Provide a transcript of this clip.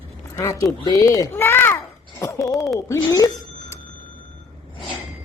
5จุดดี No. โอ้ please.